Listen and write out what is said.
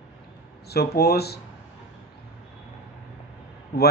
Suppose